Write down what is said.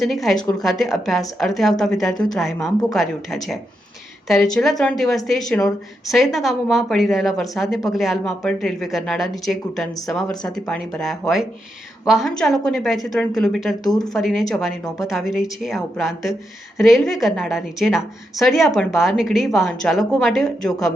સૈનિક હાઈસ્કૂલ ખાતે અભ્યાસ અર્થે આવતા વિદ્યાર્થીઓ ત્રાહિમામ પુકારી ઉઠ્યા છે. ત્યારે છેલ્લા 3 દિવસથી શિનોર સહિતના ગામોમાં પડી રહેલા વરસાદને પગલે હાલમાં પણ રેલવે ગરનાળા નીચે ઘૂંટણસમા વરસાદી પાણી ભરાયા હોય વાહન ચાલકોને 2થી 3 કિલોમીટર દૂર ફરીને જવાની નોબત આવી રહી છે. આ ઉપરાંત રેલવે ગરનાળા નીચેના સળિયા પણ બહાર નીકળી વાહન ચાલકો માટે જોખમ.